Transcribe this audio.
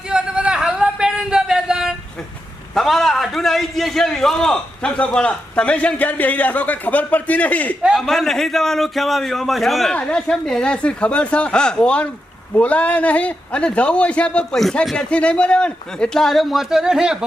હોય તો બધા હલ્લા પહેરીને જો બે જણ. તમારા આઢું આવી જઈએ છે વિવાહમાં. શેમ સફળા તમે શેમ ઘેર બેહી રહ્યા છો? કઈ ખબર પડતી નહીં. અમારે નહીં જવાનું ખેમા વિવાહમાં છે. ખેમા અરે છે બેર્યા છે, ખબર છે? હા. ઓન બોલાયા નહીં અને જવું હશે પણ પૈસા ક્યાંથી નહીં મળે ને, એટલે અરે મોતો રહ્યો ને.